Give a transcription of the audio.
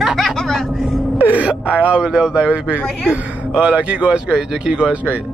All right, I'm left like wait a minute. Right here? Oh, no, keep going straight. Just keep going straight.